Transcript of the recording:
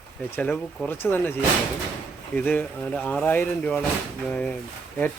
ചിലവ് കുറച്ച് തന്നെ ചെയ്യാൻ പറ്റും. ഇത് 6000 രൂപയോളം.